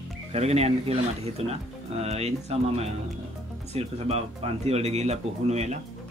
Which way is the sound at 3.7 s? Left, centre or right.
Right.